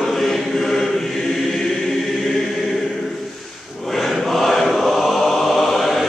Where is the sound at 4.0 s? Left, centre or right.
Centre.